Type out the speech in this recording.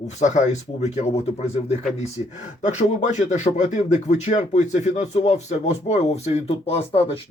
В Саха Республіки роботу призивних комісій. Так що ви бачите, що противник вичерпується, фінансувався, озброювався він тут по остаточним.